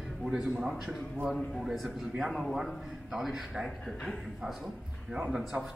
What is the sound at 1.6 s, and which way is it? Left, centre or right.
A man's voice, centre.